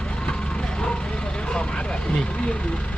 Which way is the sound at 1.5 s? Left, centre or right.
Left.